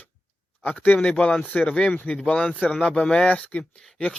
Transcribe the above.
Активний балансир, вимкніть балансир на БМС. Якщо